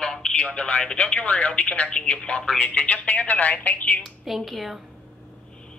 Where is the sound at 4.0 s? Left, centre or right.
Centre.